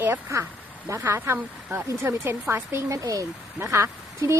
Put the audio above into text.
ค่ะนะคะทำintermittent fasting นั่นเองนะคะทีนี้